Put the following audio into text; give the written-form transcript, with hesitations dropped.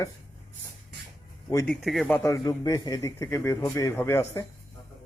ওই দিক থেকে বাতাস ঢুকবে, এদিক থেকে বের হবে, এইভাবে আছে।